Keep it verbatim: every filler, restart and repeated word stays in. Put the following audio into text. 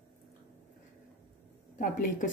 तर आपले हे.